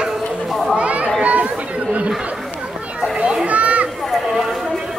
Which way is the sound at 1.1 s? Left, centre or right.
Right.